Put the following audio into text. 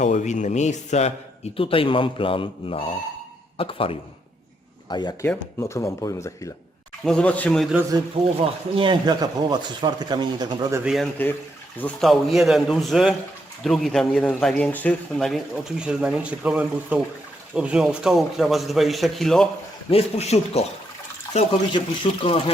W inne miejsce i tutaj mam plan na akwarium. A jakie? No to Wam powiem za chwilę. No zobaczcie, moi drodzy, połowa, no nie wiem jaka połowa, 3/4 kamieni tak naprawdę wyjętych. Został jeden duży, drugi ten jeden z największych. Oczywiście ten największy problem był z tą olbrzymią skałą, która waży 20 kg. No jest puściutko, całkowicie puściutko.